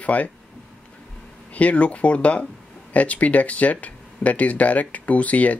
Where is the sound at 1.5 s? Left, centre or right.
Left.